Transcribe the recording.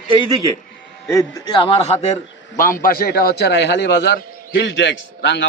এইদিকে এই আমার হাতের বাম পাশে এটা হচ্ছে রাইহালি বাজার, হিল ট্যাক্স, রাঙ্গা।